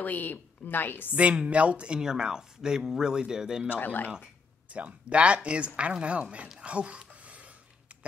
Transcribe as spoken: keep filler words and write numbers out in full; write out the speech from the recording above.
Really nice. They melt in your mouth. They really do. They melt in your I like. mouth. So that is, I don't know, man. Oh.